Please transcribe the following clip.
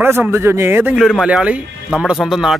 നമ്മളെ സംബന്ധിച്ച് കഴിഞ്ഞാൽ ഏതെങ്കിലും ഒരു മലയാളി നമ്മുടെ സ്വന്തം നാട്ടിൽ.